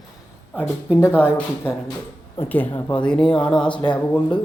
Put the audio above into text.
അടുപ്പിന്റെ കായ ഒട്ടിക്കാനുണ്ട്. ഓക്കെ, അപ്പോൾ അതിനാണ് ആ സ്ലാബ് കൊണ്ട്.